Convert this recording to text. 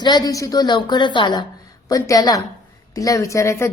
दुसऱ्या दिवशी तो लवकरच आला, पण त्याला तिला विचारायचा.